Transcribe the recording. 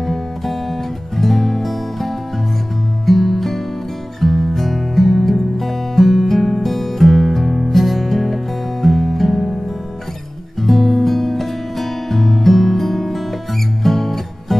(no speech)